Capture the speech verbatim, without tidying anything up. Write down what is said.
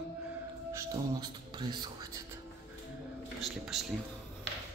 Что у нас тут происходит? Пошли, пошли.